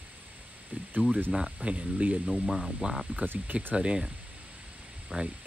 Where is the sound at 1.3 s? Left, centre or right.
Centre.